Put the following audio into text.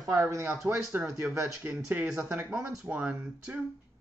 Fire everything off twice, starting with the Ovechkin Toews Authentic Moments. 1, 2.